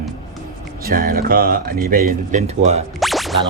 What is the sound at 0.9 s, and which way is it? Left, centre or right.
Speech, right.